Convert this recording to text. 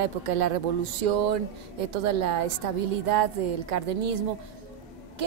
Época de la revolución, toda la estabilidad del cardenismo. ¿Qué